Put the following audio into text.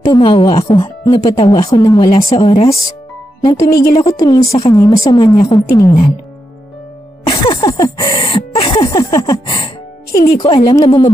Tumawa ako, napatawa ako nang wala sa oras. Nang tumigil ako tumingin sa kanya, masama niya akong tiningnan. Hindi ko alam na bumaba.